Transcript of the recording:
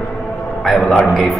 I have a lot of gay